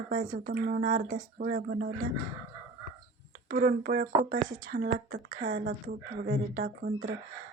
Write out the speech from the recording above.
पाहिजे होतं म्हणून अर्ध्याच पोळ्या बनवल्या. पुरणपोळ्या खूप असे छान लागतात खायला तूप वगैरे टाकून. तर.